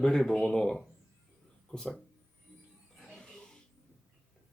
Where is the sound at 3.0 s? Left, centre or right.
Centre.